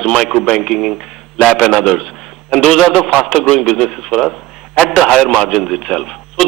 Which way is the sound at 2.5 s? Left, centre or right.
Left.